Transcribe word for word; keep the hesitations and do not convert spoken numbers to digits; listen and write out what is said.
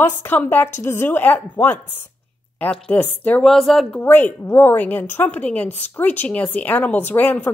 Must come back to the zoo at once. At this there was a great roaring and trumpeting and screeching as the animals ran from